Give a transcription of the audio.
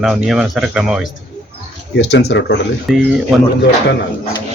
ನಾವು ನಿಯಮಾನುಸಾರ ಕ್ರಮ ವಹಿಸ್ತೀವಿ. ಎಷ್ಟು sir totally? 1.5 ton.